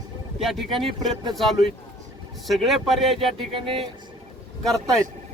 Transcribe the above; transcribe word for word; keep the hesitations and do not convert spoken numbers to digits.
त्या ठिकाणी प्रयत्न चालू आहेत. सगळे पर्याय ज्या ठिकाणी करतायत.